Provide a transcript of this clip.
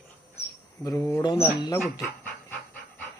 ബ്രൂഡോ നല്ല കുട്ടി.